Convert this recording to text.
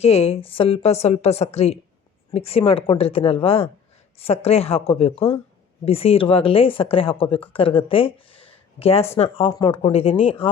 ಸ್ವಲ್ಪ ಸ್ವಲ್ಪ ಸಕ್ಕರೆ ಮಿಕ್ಸಿ ಮಾಡ್ಕೊಂಡಿರ್ತೀನಲ್ವ, ಸಕ್ಕರೆ ಹಾಕ್ಕೋಬೇಕು. ಬಿಸಿ ಇರುವಾಗಲೇ ಸಕ್ಕರೆ ಹಾಕ್ಕೋಬೇಕು, ಕರಗುತ್ತೆ. ಗ್ಯಾಸ್ನ ಆಫ್ ಮಾಡ್ಕೊಂಡಿದ್ದೀನಿ.